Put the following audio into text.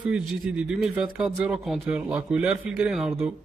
GTD 2024 zéro compteur، la couleur في ال gris Nardo.